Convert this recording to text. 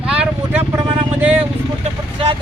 फार मोठ्या प्रमाणामध्ये उत्स्फूर्त प्रतिसाद.